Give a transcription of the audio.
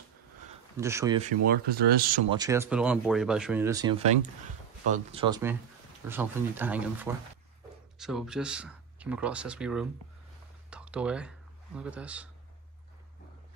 I'll just show you a few more because there is so much here, but I don't want to bore you by showing you the same thing. But trust me, there's something you need to hang in for. So we've just came across this wee room tucked away. Look at this.